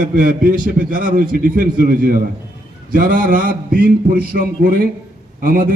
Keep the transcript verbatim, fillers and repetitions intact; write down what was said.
BSF যারা রয়েছে, defence রয়েছে যারা, যারা রাত দিন পরিশ্রম করে আমাদের।